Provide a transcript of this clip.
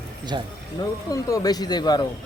যায়? নতুন তো বেশি যাইব আরো।